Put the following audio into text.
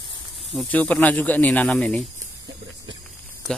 Ucu pernah juga nih nanam ini.